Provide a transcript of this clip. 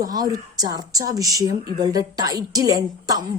ആ ഒരു ചർച്ചാ വിഷയം ഇവളുടെ ടൈറ്റിൽ ആൻഡ്.